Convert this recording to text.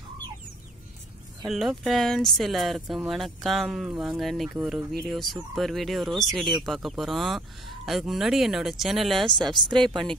Hello friends, எல்லாருக்கும் வணக்கம். வாங்க, இன்றைக்கி ஒரு video, super video, rose video பார்க்க போகிறோம். அதுக்கு முன்னாடி என்னோடய சேனலை சப்ஸ்கிரைப் பண்ணி.